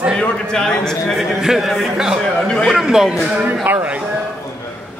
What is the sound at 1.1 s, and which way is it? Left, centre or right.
A man's voice, centre.